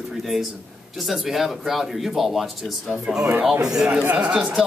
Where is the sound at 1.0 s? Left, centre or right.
Centre.